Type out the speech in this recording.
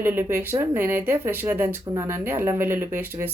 వెల్లుల్లి పేస్ట్ నేనైతే ఫ్రెష్గా దంచుకున్నానండి. అల్లం వెల్లుల్లి పేస్ట్.